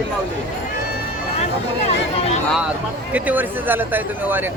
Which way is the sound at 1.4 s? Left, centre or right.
Left.